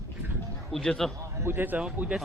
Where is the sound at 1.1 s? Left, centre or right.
Right.